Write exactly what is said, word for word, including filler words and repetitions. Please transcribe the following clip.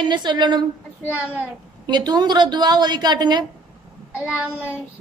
என்ன சொல்லணும்? நீங்க தூங்குற துவா ஓதி காட்டுங்க.